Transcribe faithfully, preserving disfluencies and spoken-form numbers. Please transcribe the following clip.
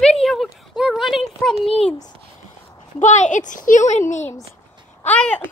Video, we're running from memes, but it's human memes. I.